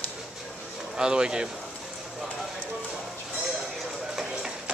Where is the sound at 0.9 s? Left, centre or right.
Centre.